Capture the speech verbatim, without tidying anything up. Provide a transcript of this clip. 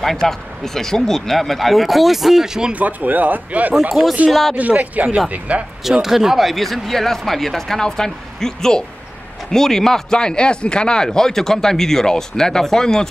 Ein Tag ist das schon gut, ne? Mit Und großen schon Quattro, ja. Ja, und großen Ladekühler. Ding, ne? Schon drin. Aber wir sind hier, lass mal hier, das kann auf dein... So, Muri macht seinen ersten Kanal. Heute kommt ein Video raus. Ne? Da freuen wir uns.